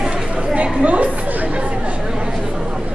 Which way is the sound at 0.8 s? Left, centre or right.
Right.